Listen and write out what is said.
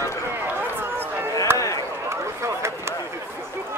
Look how happy he is.